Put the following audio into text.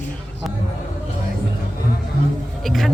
এখানে।